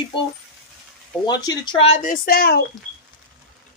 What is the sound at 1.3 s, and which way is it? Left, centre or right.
Speech, centre.